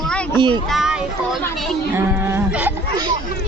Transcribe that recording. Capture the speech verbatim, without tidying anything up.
อีก ได้ของจริง อ่า